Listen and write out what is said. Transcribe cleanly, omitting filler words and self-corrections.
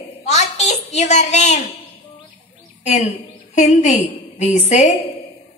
What is your name? In Hindi, we say.